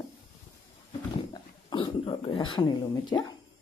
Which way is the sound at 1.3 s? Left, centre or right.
Centre.